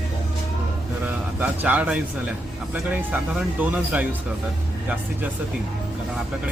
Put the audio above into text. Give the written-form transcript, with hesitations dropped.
तर आता चार डाईव्ह झाल्या. आपल्याकडे साधारण दोनच डाईव्स करतात, जास्तीत जास्त तीन, कारण आपल्याकडे.